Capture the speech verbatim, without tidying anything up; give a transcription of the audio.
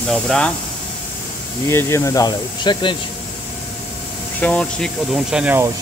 Dobra. I jedziemy dalej. Przekręć przełącznik odłączania osi.